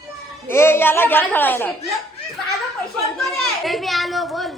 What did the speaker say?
ए, याला घ्या खेळायला. मी आलो, बोल.